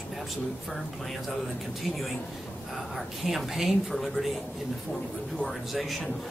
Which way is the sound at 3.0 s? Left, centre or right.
Centre.